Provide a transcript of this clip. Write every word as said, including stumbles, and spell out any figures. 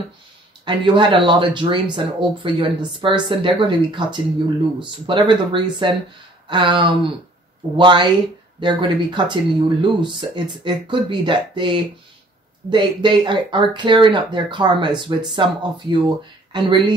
And you had a lot of dreams and hope for you and this person, they're going to be cutting you loose. Whatever the reason um, why they're going to be cutting you loose, it's, it could be that they, they, they are, are clearing up their karmas with some of you and releasing.